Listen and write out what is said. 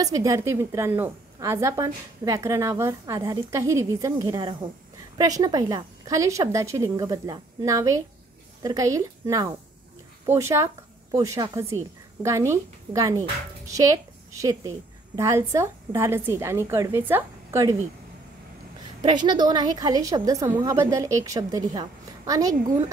विद्यार्थी मित्रांनो, आज आपण व्याकरणावर आधारित काही रिव्हिजन घेणार आहोत. प्रश्न पहिला, खालील शब्दाचे लिंग बदला. नावे तर काय येईल? नाव. पोशाख पोशाखच येईल. गाणी गाणे. शेत शेते. ढालचं ढालच येईल आणि कडवेचं कडवी. प्रश्न 2 आहे, खालील शब्द समूहाबद्दल एक शब्द लिहा. अनेक गुण.